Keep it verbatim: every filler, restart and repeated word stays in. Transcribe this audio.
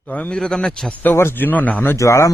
તો હવે મિત્રો, તમને છસો વર્ષ જૂનો નાનો જ્વાળા.